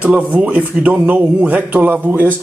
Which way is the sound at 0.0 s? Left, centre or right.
Right.